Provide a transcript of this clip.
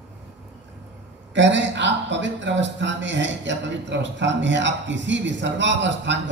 कह रहे हैं आप पवित्र अवस्था में हैं क्या पवित्र अवस्था में है, आप किसी भी सर्वावस्था।